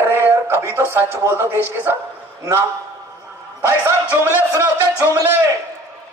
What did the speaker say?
अरे यार, कभी तो सच बोल दो देश के साथ ना। भाई साहब जुमले सुनाते, जुमले।